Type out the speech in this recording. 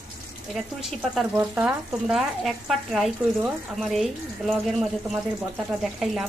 এটা তুলসী পাতার ভর্তা, তোমরা একবার ট্রাই করো। আমার এই ব্লগের মধ্যে তোমাদের ভর্তাটা দেখাইলাম।